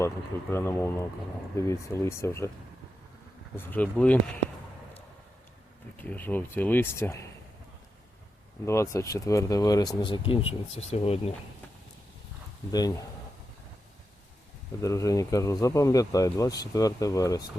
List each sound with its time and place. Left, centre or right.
0.5 s speech: centre
3.5 s speech: centre
6.0 s speech: centre
8.6 s speech: centre
12.7 s speech: centre
14.8 s speech: centre